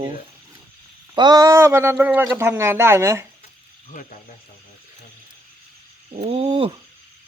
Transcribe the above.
ป้าวันนั้นเราก็ทำงานได้ไหม โอ้ ตักได้ 200 ครั้ง อู้